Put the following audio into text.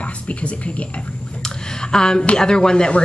Fast because it could get everywhere. The other one that we're